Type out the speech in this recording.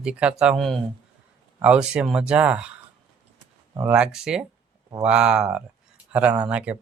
દિખાતા હું. આવશે મજા, લાગશે વાર. હરાના નાકે.